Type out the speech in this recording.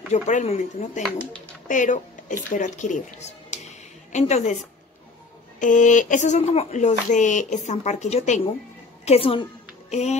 Yo por el momento no tengo, pero espero adquirirlos. Entonces, esos son como los de estampar que yo tengo, que son.